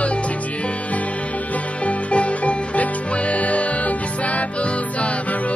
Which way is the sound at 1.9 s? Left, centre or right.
Left.